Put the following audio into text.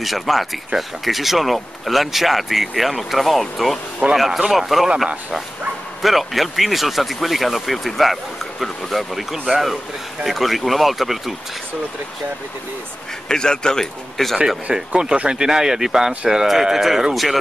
Disarmati, certo, che si sono lanciati e hanno travolto con la massa, però gli alpini sono stati quelli che hanno aperto il varco, quello che dobbiamo ricordarlo, e così una volta per tutte. Solo tre carri tedeschi. Esattamente, esattamente. Sì, sì, contro centinaia di panzer russi. C'era.